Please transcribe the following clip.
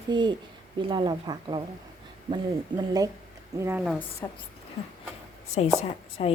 ที่เวลาเราผักเรา มันเล็ก เวลาเราซับ ใส่